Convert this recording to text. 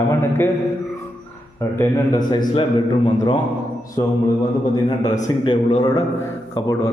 11க்கு 10ன்ற சைஸில் பெட்ரூம் வந்துடும். ஸோ உங்களுக்கு வந்து பார்த்திங்கன்னா ட்ரெஸ்ஸிங் டேபிளோட கபோர்டு.